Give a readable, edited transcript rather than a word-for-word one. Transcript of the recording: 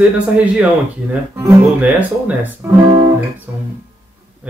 Nessa região aqui, né? Ou nessa ou nessa, né? São